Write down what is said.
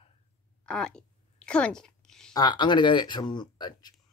Alright, come on. I'm going to go get some lunch.